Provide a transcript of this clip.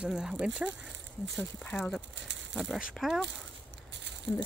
In the winter, and so he piled up a brush pile. And this